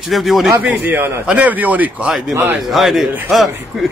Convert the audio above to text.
Ne vidi ovo niko. A vidi ona. A ne vidi ovo niko, hajde, nema veze, hajde. Ha?